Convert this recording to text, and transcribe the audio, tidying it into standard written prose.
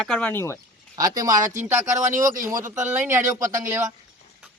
કરવાની હોય. હા, તે મારા ચિંતા કરવાની હોય કે એમાં તો તને લઈને હેડ્યો પતંગ લેવા.